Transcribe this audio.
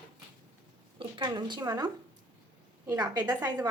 ఇక్కడ నుంచి మనం ఇలా పెద్ద సైజు.